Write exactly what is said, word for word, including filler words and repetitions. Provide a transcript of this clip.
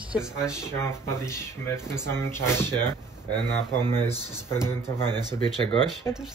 Z Asią wpadliśmy w tym samym czasie na pomysł sprezentowania sobie czegoś. Ja też.